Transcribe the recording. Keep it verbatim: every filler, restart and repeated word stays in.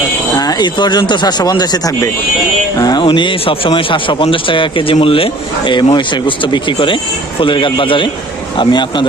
আহ, ঈদ পর্যন্ত সাতশো পঞ্চাশে থাকবে। আহ, উনি সবসময় সাতশো পঞ্চাশ টাকা কেজি মূল্যে এই মহিষের গোস্ত বিক্রি করে ফুলের ঘাট বাজারে। আমি আপনাদের।